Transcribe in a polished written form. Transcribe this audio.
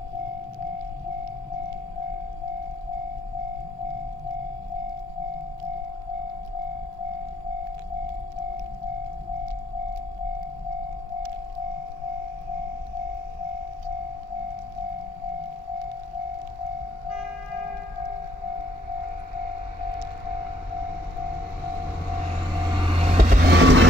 (no speech)